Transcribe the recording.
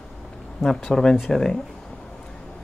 Una absorbencia de